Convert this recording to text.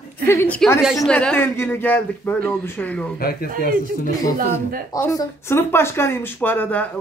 Sevinç Hani gözyaşları. sünnetle ilgili geldik, böyle oldu, şöyle oldu. Herkes gelsin, sünnet olsun mu? Olsun. Sınıf başkanıymış bu arada.